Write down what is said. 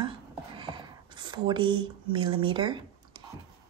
40 millimeter.